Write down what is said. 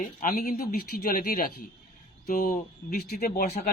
আমি কিন্তু বৃষ্টির জলেতেই রাখি। তো বৃষ্টিতে বর্ষাকাল।